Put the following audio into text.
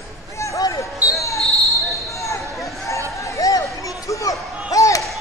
Cut it. Yeah, we need two more. Hey!